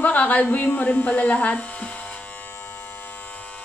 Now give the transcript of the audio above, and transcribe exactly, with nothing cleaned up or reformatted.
Baka kalbuhin mo rin pala lahat.